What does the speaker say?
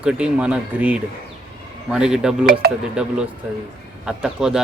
ఒకటి మన గ్రీడ్, మనకి డబ్బులు వస్తుంది, డబ్బులు వస్తుంది, అది తక్కువ.